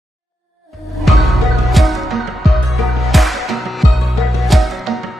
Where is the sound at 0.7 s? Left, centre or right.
Centre.